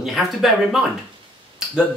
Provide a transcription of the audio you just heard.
You have to bear in mind that